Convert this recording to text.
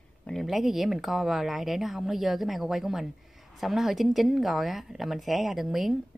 Mình lấy cái dĩa mình co vào lại để nó không nó dơ cái microwave của mình. Xong nó hơi chín chín rồi á là mình xẻ ra từng miếng.